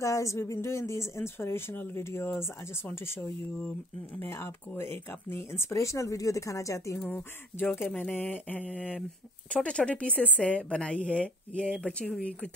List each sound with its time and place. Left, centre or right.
0.0 s a woman's voice: left
7.1 s speech: left
7.9 s a woman's voice: left